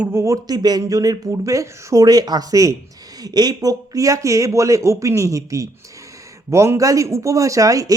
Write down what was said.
পূর্ববর্তী ব্যঞ্জনের পূর্বে সরে আসে। এই প্রক্রিয়াকে বলে অপিনিহিতি। বঙ্গালী উপভাষায়।